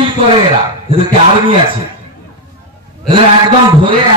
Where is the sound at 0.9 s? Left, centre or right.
Centre.